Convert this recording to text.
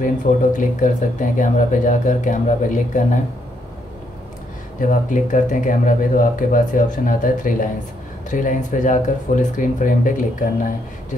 Screen photo click कर सकते हैं। कैमरा पे जाकर कैमरा पे क्लिक करना है। जब आप क्लिक करते हैं कैमरा पे तो आपके पास ये ऑप्शन आता है 3 लाइंस। 3 लाइंस पे जाकर full screen frame पे क्लिक करना है।